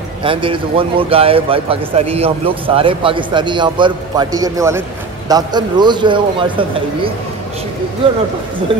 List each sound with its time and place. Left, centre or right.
0.2 s speech: right